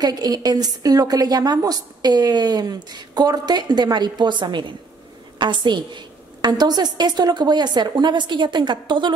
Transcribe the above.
En lo que le llamamos corte de mariposa, miren, así. Entonces, esto es lo que voy a hacer. Una vez que ya tenga todos los